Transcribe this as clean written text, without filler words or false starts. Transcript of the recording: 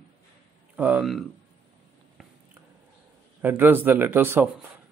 address the letters of